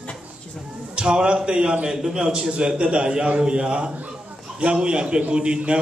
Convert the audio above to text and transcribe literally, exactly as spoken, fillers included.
ထာဝရအသက်ရမယ်လွတ်မြောက်ခြင်းဆိုတဲ့အသက်တာရဖို့ရာရဖို့ရာအတွက်ကိုဒီန